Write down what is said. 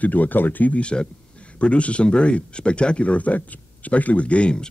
To a color TV set produces some very spectacular effects, especially with games.